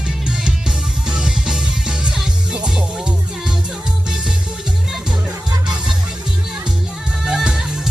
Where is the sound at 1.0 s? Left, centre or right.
Centre.